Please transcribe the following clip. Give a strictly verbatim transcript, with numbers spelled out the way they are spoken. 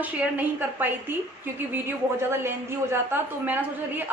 Share नहीं कर पाई थी क्योंकि वीडियो बहुत ज़्यादा लेंदी हो जाता, तो मैंने सोचा चलिए।